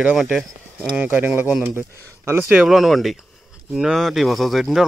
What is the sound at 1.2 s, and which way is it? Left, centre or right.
Speech, right.